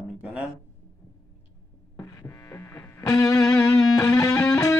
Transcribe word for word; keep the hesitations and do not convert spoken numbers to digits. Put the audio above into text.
می‌کنن.